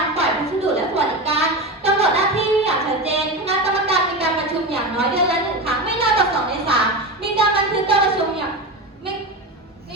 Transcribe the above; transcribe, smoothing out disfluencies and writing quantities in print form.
ฝ่ายพัสดุและสวัสดิการกำหนดหน้าที่อย่างชัดเจน คณะกรรมการมีการประชุมอย่างน้อยเดือนละหนึ่งครั้งไม่น้อยกว่า2ใน3มีการบันทึกการประชุมอย่างไม่